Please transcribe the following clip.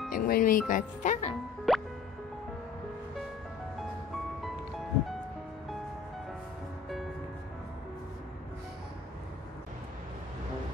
양말 메고 왔어?